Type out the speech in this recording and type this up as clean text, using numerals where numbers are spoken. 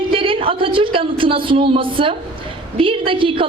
Atatürk anıtına sunulması, bir dakika.